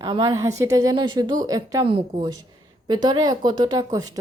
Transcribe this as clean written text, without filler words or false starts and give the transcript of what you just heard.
আমার হাসিটা যেন শুধু একটা মুখোশ, ভেতরে কতটা কষ্ট।